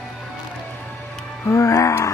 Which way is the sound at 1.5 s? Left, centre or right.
Left.